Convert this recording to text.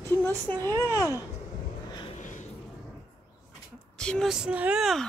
Die müssen höher. Die müssen höher.